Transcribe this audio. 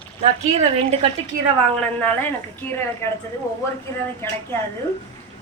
நான் கீரை 2 கட்டு கீரை வாங்கினதுனால எனக்கு கீரை கிடச்சது. ஒவ்வொரு கீரை கிடைக்காது.